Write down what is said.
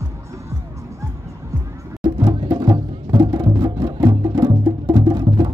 (no speech)